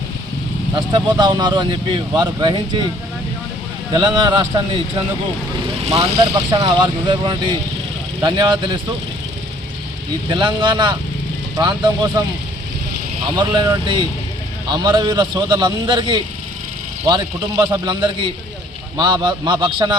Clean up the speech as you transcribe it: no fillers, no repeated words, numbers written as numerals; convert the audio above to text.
నష్టపోతూ ఉన్నారు అని చెప్పి వారు గ్రహించి తెలంగాణ రాష్ట్రాన్ని ఇచ్చినందుకు మా అందరి పక్షాన వారికి హృదయపూర్వక ధన్యవాదాలు తెలుస్తూ, ఈ తెలంగాణ ప్రాంతం కోసం అమరులైనటువంటి అమరవీరుల సోదరులందరికీ, వారి కుటుంబ సభ్యులందరికీ మా పక్షాన.